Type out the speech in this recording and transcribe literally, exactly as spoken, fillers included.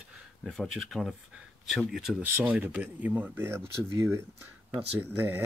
And if I just kind of tilt you to the side a bit, you might be able to view it. That's it there.